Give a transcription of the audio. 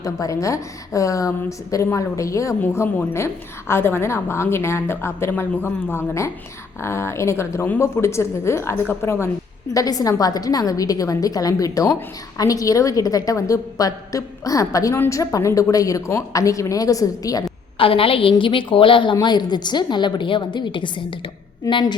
பாருங்கள், பெருமாளுடைய முகம் ஒன்று, அதை வந்து நான் வாங்கினேன். அந்த பெருமாள் முகம் வாங்கினேன். எனக்கு அது ரொம்ப பிடிச்சிருந்தது. அதுக்கப்புறம் வந்து தரிசனம் பார்த்துட்டு நாங்கள் வீட்டுக்கு வந்து கிளம்பிட்டோம். அன்றைக்கி இரவு கிட்டத்தட்ட வந்து 10, 11:30 12 கூட இருக்கும். அன்றைக்கி விநாயகர் சதுர்த்தி, அதனால் எங்கேயுமே கோலாகலமாக இருந்துச்சு. நல்லபடியாக வந்து வீட்டுக்கு சேர்ந்துட்டோம். நன்றி.